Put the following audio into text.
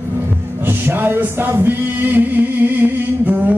Já está vindo.